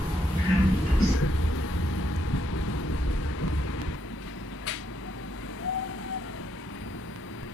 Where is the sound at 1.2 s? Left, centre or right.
Left.